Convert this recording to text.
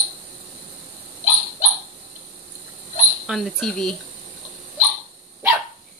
On the TV.